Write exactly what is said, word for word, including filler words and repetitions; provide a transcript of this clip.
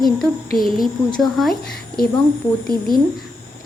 কিন্তু ডেলি পুজো হয় এবং প্রতিদিন।